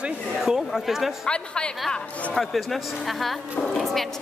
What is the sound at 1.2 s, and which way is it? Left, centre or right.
Speech, centre.